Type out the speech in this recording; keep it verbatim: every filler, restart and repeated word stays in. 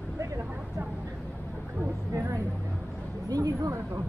だけどハマっちゃうのかもしれないよね。人間そうだと。